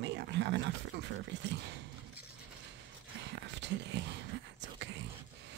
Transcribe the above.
May not have enough room for everything I have today, but that's okay.